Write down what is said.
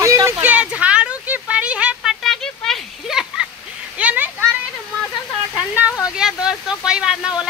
इनके झाड़ू की पड़ी है, पट्टा की पड़ी है। ये नहीं कह रहे कि मौसम थोड़ा ठंडा हो गया दोस्तों, कोई बात ना होला।